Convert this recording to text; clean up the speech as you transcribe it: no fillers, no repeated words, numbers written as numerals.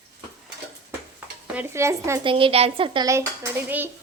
ನೋಡಿ ಫ್ರೆಂಡ್ಸ್, ನನ್ನ ತಂಗಿ ಡ್ಯಾನ್ಸ್ ಆಡ್ತಾಳೆ ನೋಡಿರಿ.